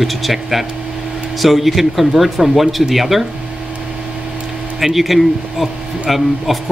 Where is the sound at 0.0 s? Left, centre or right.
Centre.